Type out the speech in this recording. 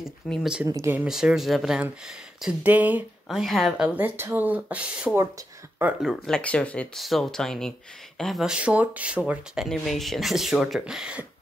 It's me, Matilda Gamer 07, and today I have a short, or like seriously, it's so tiny. I have a short animation, shorter.